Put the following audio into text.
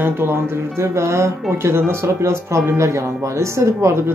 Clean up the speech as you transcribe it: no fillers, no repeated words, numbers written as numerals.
Dolandırırdı və o gedəndən sonra biraz problemlər yarandı ailədə. İstədi bu barədə.